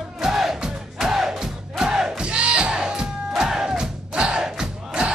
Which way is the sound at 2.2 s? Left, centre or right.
Right.